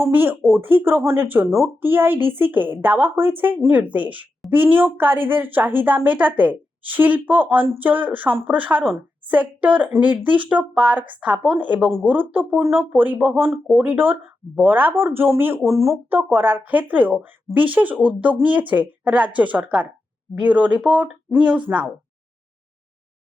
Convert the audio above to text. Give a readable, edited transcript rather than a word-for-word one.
জমি অধিগ্রহণের জন্য টিআইডিসিকে দেওয়া হয়েছে নির্দেশ। বিনিয়োগকারীদের চাহিদা মেটাতে শিল্প অঞ্চল সম্প্রসারণ, সেক্টর নির্দিষ্ট পার্ক স্থাপন এবং গুরুত্বপূর্ণ পরিবহন করিডোর বরাবর জমি উন্মুক্ত করার ক্ষেত্রেও বিশেষ উদ্যোগ নিয়েছে রাজ্য সরকার। Bureau report, news now.